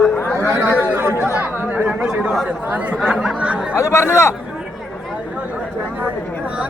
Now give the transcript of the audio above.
അത് പറഞ്ഞതാ.